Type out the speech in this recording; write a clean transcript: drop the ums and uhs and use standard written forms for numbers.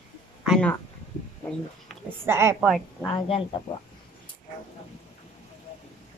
Ano, sa airport, mga ganito po.